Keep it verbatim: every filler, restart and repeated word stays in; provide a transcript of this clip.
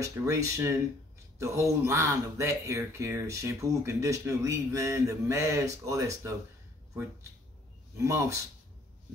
Restoration, the whole line of that hair care, shampoo, conditioner, leave-in, the mask, all that stuff for months.